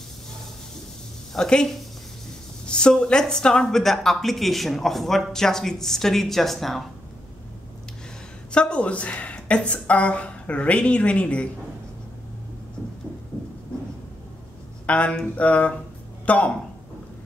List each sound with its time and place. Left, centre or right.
1.3 s a woman's voice: centre
8.5 s a woman's voice: centre
14.9 s a sound: centre
16.3 s speech: left